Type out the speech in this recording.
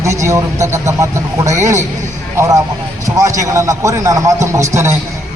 ಗಾಂಧೀಜಿಯವರು ಅಂತಕ್ಕಂಥ ಮಾತನ್ನು ಕೂಡ ಹೇಳಿ ಅವರ ಶುಭಾಶಯಗಳನ್ನು ಕೋರಿ ನಾನು ಮಾತು ಮುಗಿಸ್ತೇನೆ.